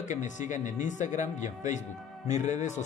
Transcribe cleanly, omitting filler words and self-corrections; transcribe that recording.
Que me sigan en Instagram y en Facebook, mis redes sociales.